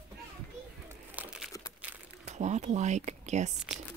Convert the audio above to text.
Cloth-like guest.